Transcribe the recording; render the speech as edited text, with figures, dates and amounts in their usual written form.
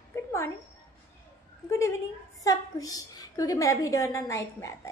Good morning, good evening, सब कुछ, क्योंकि मेरा वीडियो ना नाइट में आता है।